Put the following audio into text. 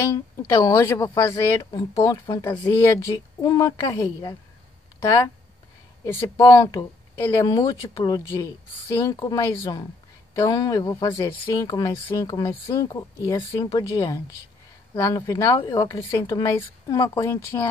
Então, hoje eu vou fazer um ponto fantasia de uma carreira, tá? Esse ponto, ele é múltiplo de 5 mais 1. Então, eu vou fazer 5 mais 5 mais 5 e assim por diante. Lá no final, eu acrescento mais uma correntinha.